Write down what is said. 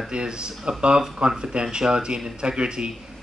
Is above confidentiality and integrity.